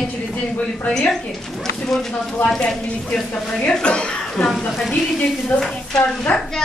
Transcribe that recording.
Через день были проверки. И сегодня у нас была опять министерская проверка. К нам заходили дети, да, скажут, да?